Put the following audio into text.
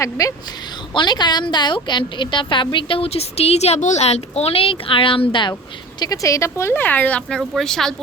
থাকবে, অনেক আরামদায়ক। অ্যান্ড এটা ফ্যাব্রিকটা হচ্ছে স্টিচেবল অ্যান্ড অনেক আরামদায়ক, ঠিক আছে? এটা পরলে আর আপনার উপরে শাল।